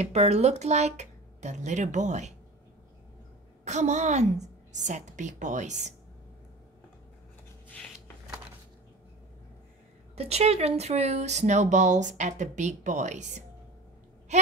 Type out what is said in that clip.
Nipper looked like the little boy. "Come on," said the big boys. The children threw snowballs at the big boys.